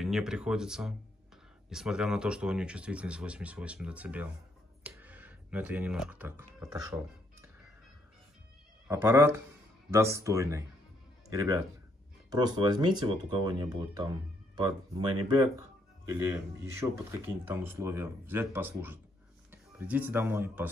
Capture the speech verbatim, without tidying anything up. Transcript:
Не приходится, несмотря на то, что у нее чувствительность восемьдесят восемь децибел. Но это я немножко так отошел. Аппарат достойный. Ребят, просто возьмите, вот у кого-нибудь там под money back или еще под какие-нибудь там условия, взять, послушать. Придите домой, послушайте.